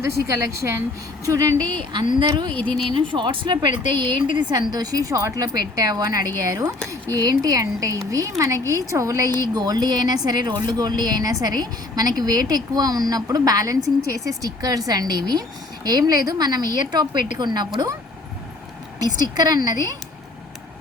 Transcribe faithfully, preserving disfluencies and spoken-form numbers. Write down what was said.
Santoshi collection. చూడండి, అందరూ ఇది నేను షార్ట్స్లో పెడితే ఏంటిది సంతోషి షార్ట్లో పెట్టావు అని అడిగారు. ఏంటి అంటే ఇవి మనకి చెవులయ్యి గోల్డ్ అయినా సరే, రోల్డ్ గోల్డ్ అయినా సరే, మనకి వెయిట్ ఎక్కువ ఉన్నప్పుడు బ్యాలెన్సింగ్ చేసే స్టిక్కర్స్ అండి ఇవి. ఏం లేదు, మనం ఇయర్ టాప్ పెట్టుకున్నప్పుడు ఈ స్టిక్కర్ అన్నది.